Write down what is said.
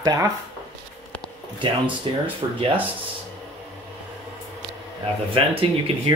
Bath downstairs for guests. I have the venting. You can hear.